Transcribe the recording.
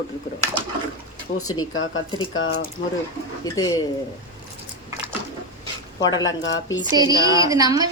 போட்டிருக்கிறோம். பூசணிக்காய், கத்திரிக்காய், இது புடலங்காய், பீக்கங்காய். சரி, இது நம்ம.